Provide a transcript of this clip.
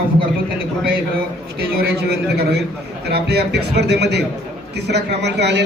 करतो, त्यांनी कृपया इथं स्टेजवर यायची विनंती करावी. तर आपल्या या पीक स्पर्धेमध्ये तिसरा क्रमांक आलेला.